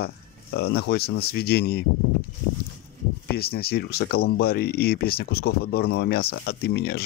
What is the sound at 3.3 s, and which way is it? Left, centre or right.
Speech, left.